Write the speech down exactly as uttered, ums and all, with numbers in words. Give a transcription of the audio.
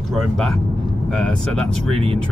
Grown back. Uh, so that's really interesting.